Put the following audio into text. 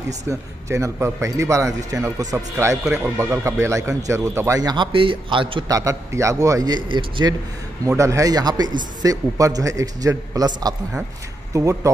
इस चैनल पर पहली बार आए इस चैनल को सब्सक्राइब करें और बगल का बेल आइकन जरूर दबाएं। यहाँ पे आज जो टाटा टियागो है ये XZ model है, यहाँ पे इससे ऊपर जो है XZ plus आता है, तो वो टॉप।